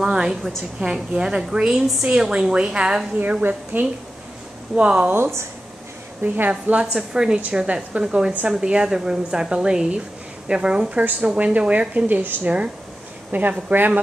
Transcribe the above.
Light, which I can't get. A green ceiling we have here with pink walls. We have lots of furniture that's going to go in some of the other rooms, I believe. We have our own personal window air conditioner. We have a.